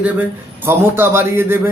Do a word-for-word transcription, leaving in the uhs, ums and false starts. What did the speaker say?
দেবে, ক্ষমতা বাড়িয়ে দেবে।